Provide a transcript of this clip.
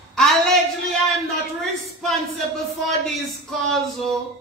Allegedly, I'm not responsible for these calls, oh.